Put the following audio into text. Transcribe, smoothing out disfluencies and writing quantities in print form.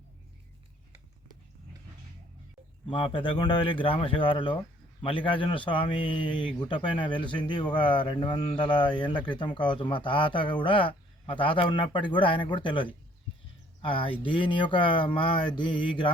మా పెద్దగుండవల్లి గ్రామ శివారులో మల్లికార్జున స్వామి గుట్టపైన వెలిసింది ఒక 200 ఏళ్ళ క్రితం కావచ్చు. మా తాత ఉన్నప్పటికి కూడా ఆయనకు కూడా తెలియదు. దీని యొక్క ఈ గ్రామ.